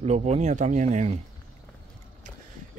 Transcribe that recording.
Lo ponía también en